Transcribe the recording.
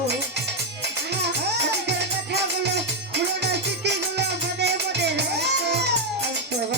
অতীতের কথাগুলো, পুরোনো স্মৃতিগুলো মনে মনে রাখো।